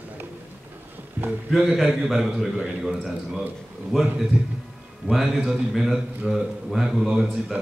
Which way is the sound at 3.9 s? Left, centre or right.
Centre.